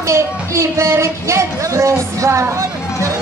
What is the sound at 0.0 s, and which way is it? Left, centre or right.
A woman's voice, right.